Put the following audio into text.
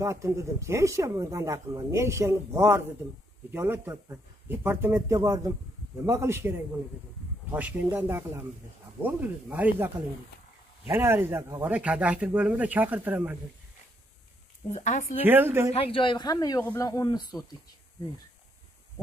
Sotdim dedim. Sen bundan qilma, men ishingni bor dedim. Hijolat tortma. Departamentga bordim. Nima qilish kerak buni dedim. Toshkentda anda qilamiz dedi. Bo'ldi dedim, ariza qiling dedi. Yana ariza qil. Ora kadastr bo'limida chaqirtiraman dedi. O'zi asli Keldi. Tag joyi hamma yo'g'i bilan 10 sotik. Bu yer.